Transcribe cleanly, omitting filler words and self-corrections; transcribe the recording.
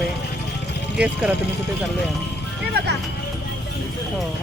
Guess करा तुम्ही कुठे चाललोय आम्ही. हो.